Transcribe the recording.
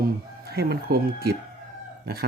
ให้มันคมกริบ นะครับ